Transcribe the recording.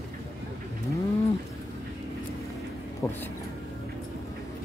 ポルシェ。